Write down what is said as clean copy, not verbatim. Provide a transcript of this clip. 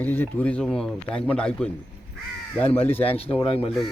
Tourism tank bund ఆగిపోయింది. దాన్ని మళ్ళీ శాంక్షన్ ఇవ్వడానికి మళ్ళీ.